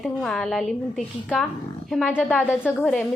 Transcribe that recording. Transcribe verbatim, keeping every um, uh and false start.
तेव्हा लाली म्हणते की का, हे माझ्या दादाचं घर आहे. मी.